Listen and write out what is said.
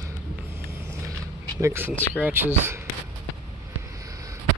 Nicks and scratches.